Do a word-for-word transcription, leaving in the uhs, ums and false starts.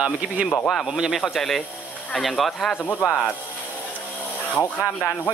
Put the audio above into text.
เมื่อกี้พี่พิมพ์บอกว่าผมยังไม่เข้าใจเลยอันอย่างก็ถ้าสมมุติว่า เขาข้ามด่านห้วย